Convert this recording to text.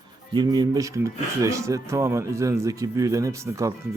20-25 günlük bir süreçte tamamen üzerinizdeki büyülerin hepsini kalktığını